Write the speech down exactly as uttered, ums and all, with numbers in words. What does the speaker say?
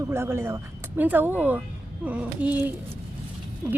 ಹುಳಗಳಿದಾವೆ. Means ಅವು ಈ.